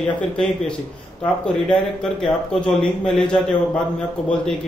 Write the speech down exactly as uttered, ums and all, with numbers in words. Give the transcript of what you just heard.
या फिर कहीं पे से, तो आपको रिडायरेक्ट करके आपको जो लिंक में ले जाते हैं और बाद में आपको बोलते हैं कि।